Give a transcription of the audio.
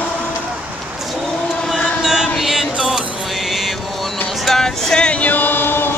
Un mandamiento nuevo nos da el Señor.